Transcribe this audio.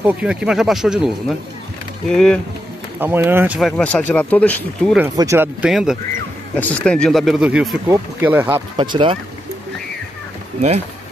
Pouquinho aqui, mas já baixou de novo, né? E amanhã a gente vai começar a tirar toda a estrutura. Foi tirado tenda. Essas tendinhas da beira do rio ficou, porque ela é rápida para tirar, né?